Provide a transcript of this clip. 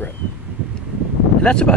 And that's about